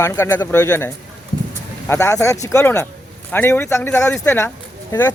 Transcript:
घाण करण्याचं प्रयोजन आहे. आता हा सगळा चिखल होणार आणि एवढी चांगली जागा दिसते ना, हे सगळं.